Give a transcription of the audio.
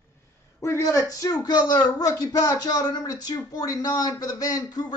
We've got a two-color rookie patch auto number to 249 for the Vancouver